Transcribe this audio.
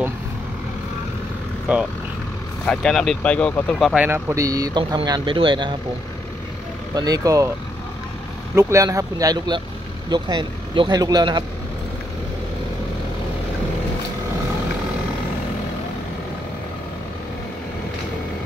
ผม ก็ ขาดการอัปเดตไปก็ขอโทษขออภัยนะพอดีต้องทำงานไปด้วยนะครับผม ตอนนี้ก็ ลุกแล้วนะครับ คุณยายลุกแล้ว ยกให้ลุกแล้วนะครับ